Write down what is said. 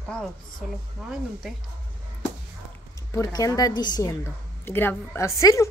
Solo, ay, me unté. ¿Por qué andas diciendo? Hacerlo.